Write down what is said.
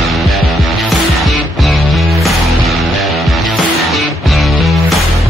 (no speech)